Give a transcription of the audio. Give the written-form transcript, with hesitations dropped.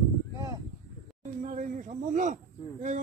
Nari ni sombhob no.